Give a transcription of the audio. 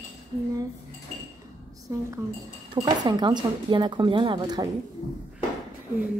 9, 50. Pourquoi 50? Il y en a combien là, à votre avis?